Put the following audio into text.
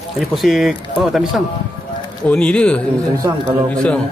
Ini posisi, oh, batang pisang. Oh, ni dia. Batang pisang kalau Pisang.